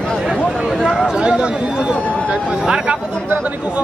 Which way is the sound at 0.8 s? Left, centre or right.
Centre.